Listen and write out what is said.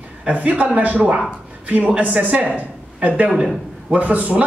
الثقة المشروعة في مؤسسات الدولة وفي السلطات.